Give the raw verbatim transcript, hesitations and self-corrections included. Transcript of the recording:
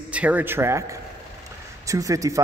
TerraTrac two fifty-five.